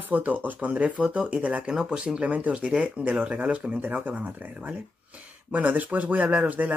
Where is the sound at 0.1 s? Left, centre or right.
Right.